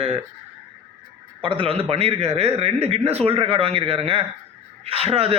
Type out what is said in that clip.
படத்தில் வந்து பண்ணியிருக்காரு. 2 Guinness world record வாங்கியிருக்காருங்க. யாரா அது?